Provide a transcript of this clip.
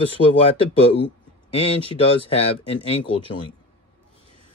A swivel at the boot, and she does have an ankle joint.